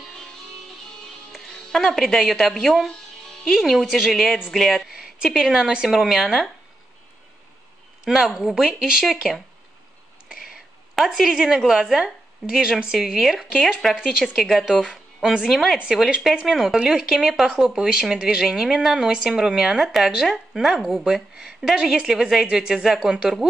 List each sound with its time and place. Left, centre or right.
1.5 s a woman's voice: centre
8.0 s speech: centre
10.2 s a sound: centre
11.0 s speech: centre
22.6 s speech: right